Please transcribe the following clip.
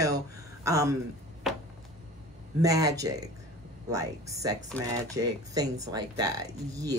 Magic, like sex magic, things like that.